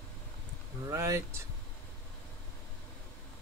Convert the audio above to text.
Right.